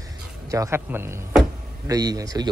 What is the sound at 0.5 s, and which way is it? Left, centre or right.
A man's voice, centre.